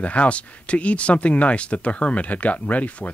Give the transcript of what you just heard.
The house to eat something nice that the hermit had gotten ready for.